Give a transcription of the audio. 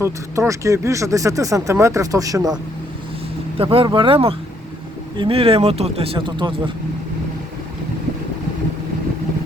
Тут трошки більше 10 см товщина. Тепер беремо і міряємо тут десь тут отвір.